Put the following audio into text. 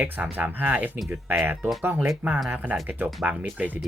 X335 f 1.8 ตัวกล้องเล็กมากนะครับขนาดกระจกบางมิดเลยทีเดียว